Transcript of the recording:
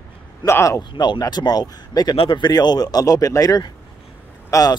No, no, not tomorrow. Make another video a little bit later.